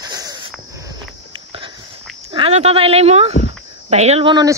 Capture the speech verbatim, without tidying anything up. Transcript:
आज तपाईँलाई म भाइरल बनाउने।